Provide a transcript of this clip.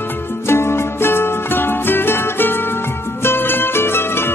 (no speech)